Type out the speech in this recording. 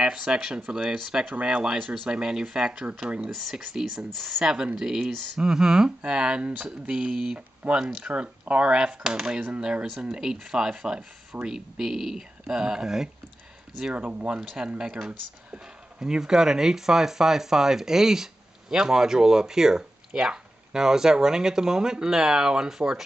F section for the spectrum analyzers they manufactured during the 60s and 70s. Mm-hmm. And the one current RF currently is in there is an 8553B. Okay. 0 to 110 megahertz. And you've got an 85558 module up here. Yeah. Now, is that running at the moment? No, unfortunately.